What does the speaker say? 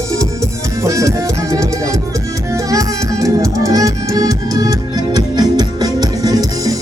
คนสมัย